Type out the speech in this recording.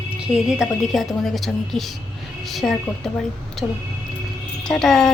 খেয়ে দিয়ে তারপর দেখি আর তোমাদের সঙ্গে কী শেয়ার করতে পারি। চলো, টাটা।